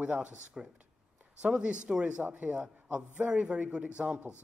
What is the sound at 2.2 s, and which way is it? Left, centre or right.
Speech, right.